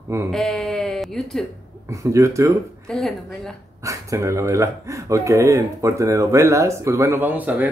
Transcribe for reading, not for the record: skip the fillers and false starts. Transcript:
YouTube. YouTube. Telenovela. Telenovela. Ok, por telenovelas. Pues bueno, vamos a ver.